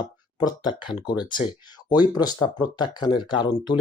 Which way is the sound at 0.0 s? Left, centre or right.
Centre.